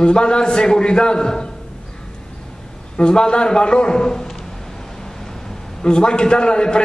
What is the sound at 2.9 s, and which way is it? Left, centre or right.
A man's voice, left.